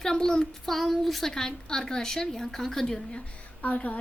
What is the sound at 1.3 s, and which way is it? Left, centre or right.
Speech, centre.